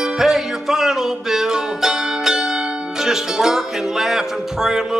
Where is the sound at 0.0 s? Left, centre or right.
Centre.